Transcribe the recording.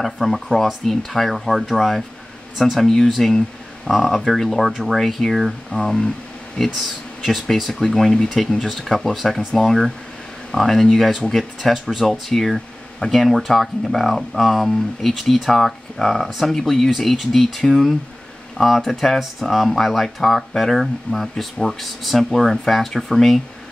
From across the entire hard drive. Since I'm using a very large array here, it's just basically going to be taking just a couple of seconds longer. And then you guys will get the test results here. Again, we're talking about HDTach. Some people use HD Tune to test. I like Talk better. It just works simpler and faster for me.